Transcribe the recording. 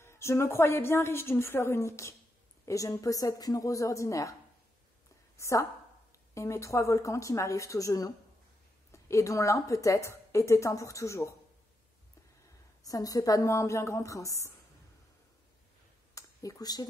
Je me croyais bien riche d'une fleur unique, et je ne possède qu'une rose ordinaire. Ça, et mes trois volcans qui m'arrivent aux genoux, et dont l'un, peut-être, est éteint pour toujours. Ça ne fait pas de moi un bien grand prince. Et couché.